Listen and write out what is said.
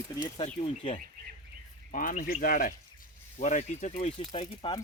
तर एकसारखी उंची आहे, पान हे जाड आहे. व्हरायटीचंच वैशिष्ट्य आहे की पान.